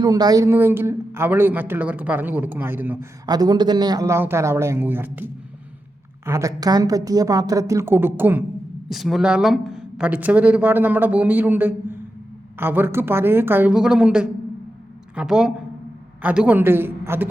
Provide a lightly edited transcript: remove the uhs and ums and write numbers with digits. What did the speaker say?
ഉണ്ടായിരുന്നുവെങ്കിൽ അവൾ മറ്റുള്ളവർക്ക് പറഞ്ഞു കൊടുക്കുമായിരുന്നു. അതുകൊണ്ട് തന്നെ അള്ളാഹു താല അവളെ അങ്ങ് ഉയർത്തി. അടക്കാൻ പറ്റിയ പാത്രത്തിൽ കൊടുക്കും. ഇസ്മുൽ അഅ്ലം പഠിച്ചവരൊരുപാട് നമ്മുടെ ഭൂമിയിലുണ്ട്. അവർക്ക് പല കഴിവുകളുമുണ്ട്. അപ്പോൾ അതുകൊണ്ട് അത്.